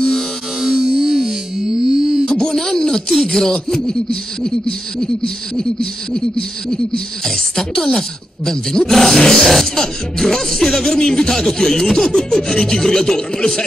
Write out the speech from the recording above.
Buon anno, tigro! Festa alla... Benvenuto! Grazie di avermi invitato, ti aiuto! I tigri adorano le feste.